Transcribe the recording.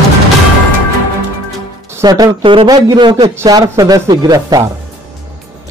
Shutter तोड़बा गिरोह के 4 सदस्य गिरफ्तार।